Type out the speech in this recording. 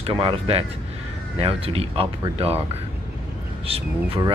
Come out of bed. Now to the upward dog. Just move around.